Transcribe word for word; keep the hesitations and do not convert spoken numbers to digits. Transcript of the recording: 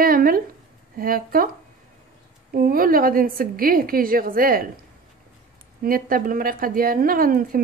كامل هكا، وهو اللي غادي نسقيه كيجي غزال. ملي طيب المريقه ديالنا غنكمل.